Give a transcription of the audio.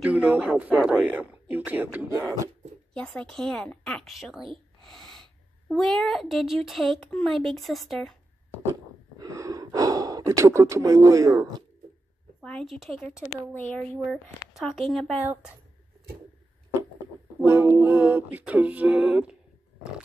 Do know how fat I am. You can't do that. Yes, I can, actually. Where did you take my big sister? I took her to my lair. Why did you take her to the lair you were talking about? Well, because,